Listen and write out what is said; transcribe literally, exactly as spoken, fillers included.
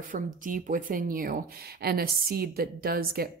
From deep within you, and a seed that does get